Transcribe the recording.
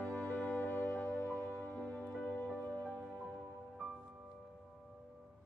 (no speech)